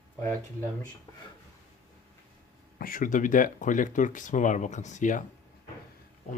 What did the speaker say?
Bayağı kirlenmiş. Şurada bir de kolektör kısmı var, bakın siyah.